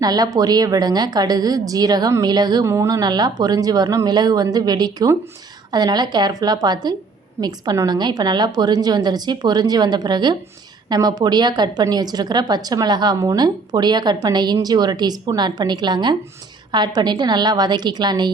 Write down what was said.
நல்லா பொரிய விடுங்க. கடுகு, ஜீரகம், மிளகு மூணும் நல்லா பொரிஞ்சு வரணும். மிளகு வந்து வெடிக்கும், அதனால் கேர்ஃபுல்லாக பார்த்து மிக்ஸ் பண்ணணுங்க. இப்போ நல்லா பொரிஞ்சு வந்துருச்சு. பொரிஞ்சு வந்த பிறகு நம்ம பொடியாக கட் பண்ணி வச்சுருக்கிற பச்சை மிளகா 3, பொடியாக கட் பண்ண இஞ்சி 1 டீஸ்பூன் ஆட் பண்ணிக்கலாங்க. ஆட் பண்ணிவிட்டு நல்லா வதக்கிக்கலாம். நெய்.